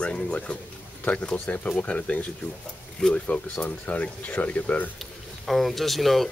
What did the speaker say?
Ring, like from a technical standpoint, what kind of things did you really focus on trying to get better? Just, you know,